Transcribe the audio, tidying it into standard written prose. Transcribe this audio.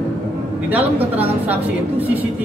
Di dalam keterangan saksi itu CCTV.